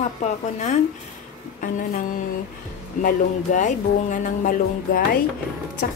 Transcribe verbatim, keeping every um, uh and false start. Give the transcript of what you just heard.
Po ako ng ano ng malunggay, bunga ng malunggay. Tsaka